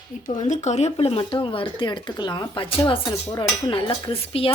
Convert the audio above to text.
இப்போ வந்து கருவேப்பிலை மட்டும் வறுத்து எடுத்துக்கலாம். பச்சை வாசனை போகிற அளவுக்கு நல்லா கிறிஸ்பியாக.